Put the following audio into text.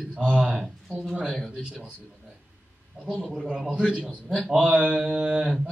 はい。とんでもない映画できてますけどね。どんどんこれからまあ増えてきますよね。はい。